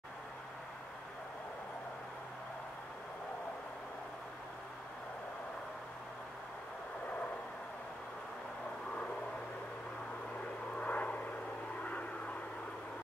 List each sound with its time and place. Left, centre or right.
10.8 s vehicle: left